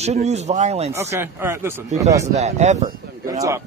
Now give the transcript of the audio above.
Shouldn't use violence. Okay, all right, listen. Because of that, ever. You know?